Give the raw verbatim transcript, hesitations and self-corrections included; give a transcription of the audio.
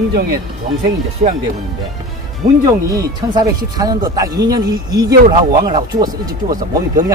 문종의 동생이 이제 수양대군인데, 문종이 천사백십사 년도 딱 이 년 이 개월 하고 왕을 하고 죽었어. 일찍 죽었어. 몸이 병약.